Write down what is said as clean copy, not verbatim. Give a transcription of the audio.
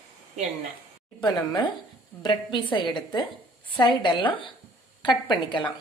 எண்ணெய். இப்போ நம்ம பிரெட் பீஸை எடுத்து சைடெல்லாம் கட் பண்ணிக்கலாம்.